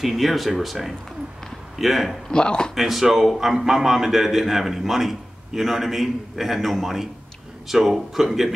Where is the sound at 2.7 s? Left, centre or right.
Centre.